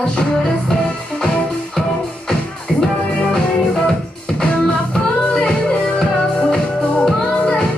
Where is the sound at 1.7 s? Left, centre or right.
Centre.